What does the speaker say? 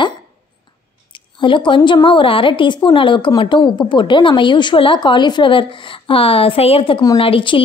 அதில் கொஞ்சமாக ஒரு அரை டீஸ்பூன் அளவுக்கு மட்டும் உப்பு போட்டு நம்ம யூஸ்வலாக காலிஃப்ளவர் செய்யறதுக்கு முன்னாடி சில்லி.